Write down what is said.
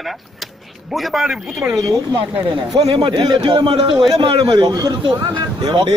బూతు మాట్లాడాను. ఫోన్ ఏం మాట్లాడు మరి? ఏమండి?